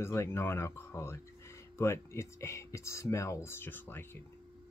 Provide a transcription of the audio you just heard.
It's like non-alcoholic, but it smells just like it.